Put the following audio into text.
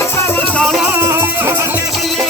ساوا ساوا۔ بلے بلے۔